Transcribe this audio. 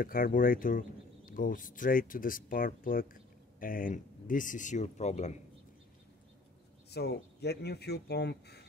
The carburetor goes straight to the spark plug, and this is your problem. So get new fuel pump.